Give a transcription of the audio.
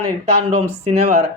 তাণ্ডব সিনেমার।